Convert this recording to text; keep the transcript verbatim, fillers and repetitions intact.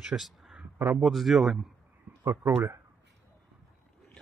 Часть работ сделаем по кровле.